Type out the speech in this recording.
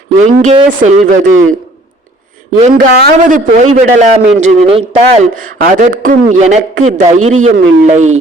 எங்கே செல்வது? எங்காவது போய்விடலாம் என்று நினைத்தால் அதற்கும் எனக்கு தைரியம் இல்லை.